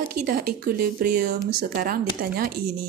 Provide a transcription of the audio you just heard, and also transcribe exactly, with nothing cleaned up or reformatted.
Bagi dah equilibrium, sekarang dia tanya ini.